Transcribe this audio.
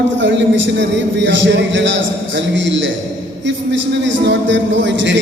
Early missionary, we are Missionary இல்லைன்னா கல்வி இல்லை. If missionary is not there, no education.